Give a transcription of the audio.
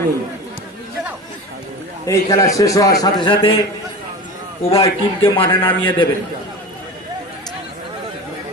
এই খেলা শেষ হওয়ার সাথে সাথে উভয় টিমকে মাঠে নামিয়ে দেবেন।